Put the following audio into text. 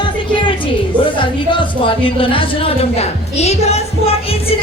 Securities. บริษัท Eagle Sport International จำกัด Eagle Sport.